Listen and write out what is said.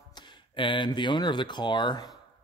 And the owner of the car